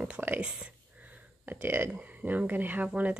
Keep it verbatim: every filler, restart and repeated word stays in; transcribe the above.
Place. I did. Now I'm gonna have one of